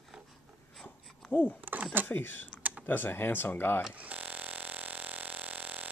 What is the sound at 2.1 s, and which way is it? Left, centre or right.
Speech, left.